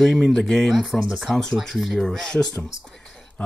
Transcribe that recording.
Streaming the game from the console to your system.